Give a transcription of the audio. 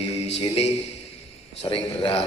Sini sering.